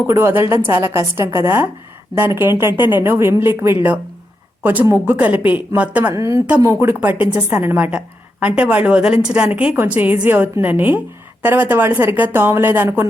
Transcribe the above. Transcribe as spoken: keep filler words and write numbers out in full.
మూకుడు వదలడం చాలా కష్టం కదా. దానికి ఏంటంటే నేను విమ్ లిక్విడ్లో కొంచెం ముగ్గు కలిపి మొత్తం అంతా మూకుడికి పట్టించేస్తానమాట. అంటే వాళ్ళు వదిలించడానికి కొంచెం ఈజీ అవుతుందని. తర్వాత వాళ్ళు సరిగ్గా తోమలేదు అనుకున్న.